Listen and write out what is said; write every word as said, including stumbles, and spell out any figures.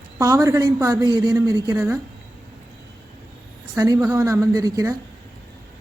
பாவர்களின் பார்வை ஏதேனும் இருக்கிறதா? சனி பகவான் அமர்ந்திருக்கிறார்.